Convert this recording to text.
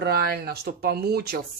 Правильно, чтоб помучился.